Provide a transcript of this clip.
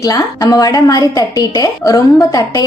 நம்ம வடை மாதிரி தட்டிட்டு ரொம்ப தட்டையா.